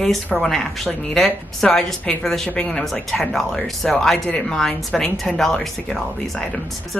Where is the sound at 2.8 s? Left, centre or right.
Centre.